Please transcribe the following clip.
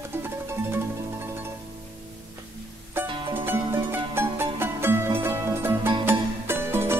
(no speech)